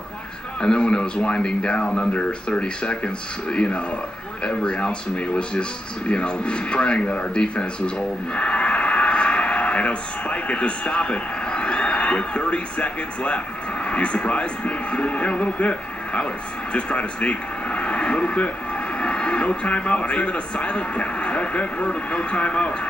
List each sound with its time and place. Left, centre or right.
0.6 s a man's voice: left